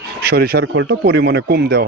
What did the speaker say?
সরিষার খোলটা পরিমাণে কম দেওয়া।